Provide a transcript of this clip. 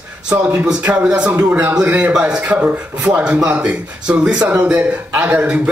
Saw the people's cover. That's what I'm doing now. I'm looking at everybody's cover before I do my thing. So at least I know that I got to do better.